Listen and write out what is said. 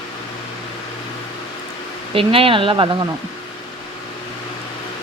வெங்காயம் நல்லா வதங்கணும்.